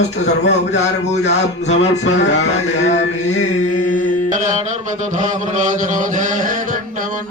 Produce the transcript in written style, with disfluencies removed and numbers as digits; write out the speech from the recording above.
సర్వోపచార పూజాం సమర్పయామి.